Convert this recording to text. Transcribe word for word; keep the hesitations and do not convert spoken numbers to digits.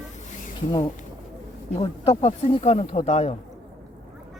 빙어 이거 떡밥 쓰니까는 더 나아요.